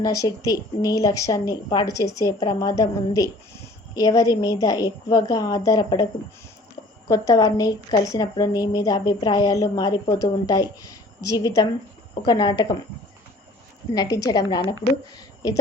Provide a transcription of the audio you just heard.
శక్తి నీ లక్ష్యాన్ని పాడుచేసే ప్రమాదం ఉంది. ఎవరి మీద ఎక్కువగా ఆధారపడకు. కొత్త వారిని కలిసినప్పుడు నీ మీద అభిప్రాయాలు మారిపోతూ ఉంటాయి. జీవితం ఒక నాటకం. నటించడం రానప్పుడు.